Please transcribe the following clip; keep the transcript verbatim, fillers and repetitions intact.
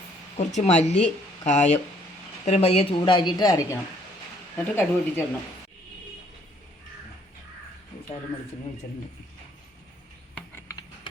കുറച്ച് മല്ലി, കായം, ഇത്രയും പയ്യെ ചൂടാക്കിയിട്ട് അരയ്ക്കണം. എന്നിട്ട് കടുക് പൊട്ടിച്ചിടണം. ശകലം വെളിച്ചെണ്ണ ഒഴിച്ചിട്ടുണ്ട്.